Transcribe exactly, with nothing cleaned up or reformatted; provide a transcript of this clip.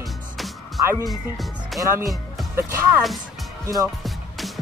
I really think this. And I mean, the Cavs, you know,